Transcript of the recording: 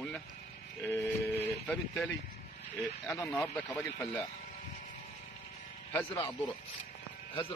قلنا. فبالتالي أنا النهارده كراجل فلاح هزرع ذره.